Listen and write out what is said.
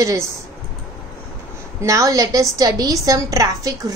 Now let us study some traffic